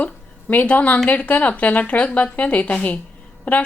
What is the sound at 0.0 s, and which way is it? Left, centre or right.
A woman's voice, left.